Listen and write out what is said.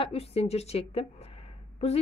3 zincir çektim. Bu